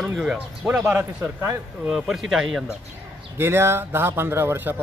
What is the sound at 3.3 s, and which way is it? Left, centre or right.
Speech, right.